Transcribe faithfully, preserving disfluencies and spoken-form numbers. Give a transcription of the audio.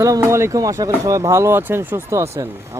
আসসালামু আলাইকুম, আশা করি সবাই ভালো আছেন, সুস্থ আছেন।